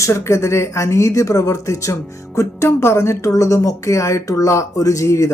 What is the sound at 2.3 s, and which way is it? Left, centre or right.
A man's voice, left.